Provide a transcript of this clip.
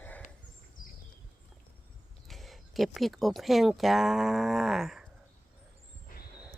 เก็บพริกอบแห้งจ้า